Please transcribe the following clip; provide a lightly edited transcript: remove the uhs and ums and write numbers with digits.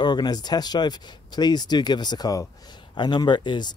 Organise a test drive, please do give us a call. Our number is